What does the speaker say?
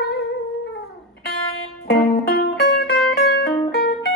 (no speech)